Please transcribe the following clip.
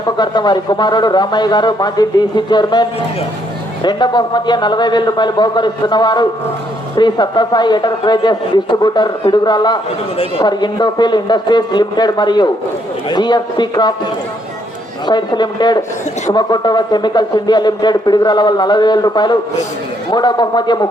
జ్ఞాపకార్థం వారి కుమారుడు రామయ్య గారు, మాజీ డీసీ చైర్మన్. రెండో బహుమతి 40,000 రూపాయలు బహుకరిస్తున్న వారు Shri Sathya Sai enterprises distributor Piduguralla for Indofil industries limited మరియు GSP crop science limited, సుమకోటోవా chemicals India limited Piduguralla వాళ్ళు 40,000 రూపాయలు. మూడో బహుమతి.